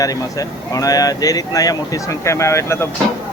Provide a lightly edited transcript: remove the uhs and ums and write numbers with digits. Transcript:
તૈયારીમાં છે, પણ જે રીતના અહીંયા મોટી સંખ્યામાં આવે એટલે તો.